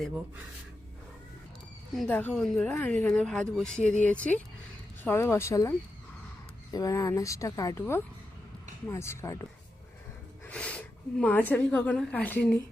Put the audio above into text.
দেবো। দেখো বন্ধুরা, আমি এখানে ভাত বসিয়ে দিয়েছি, সবে বসালাম। এবার আনাজটা কাটবো, মাছ কাটবো। মাছ আমি কখনো কাটিনি।